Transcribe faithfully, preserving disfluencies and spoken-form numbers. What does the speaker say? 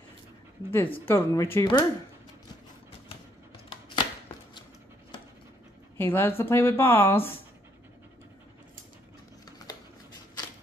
This golden retriever. He loves to play with balls.